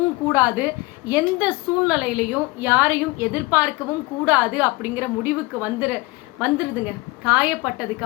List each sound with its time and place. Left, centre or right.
0.3 s a woman's voice: centre